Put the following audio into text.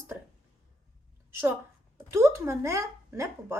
Що тут мене не побачать.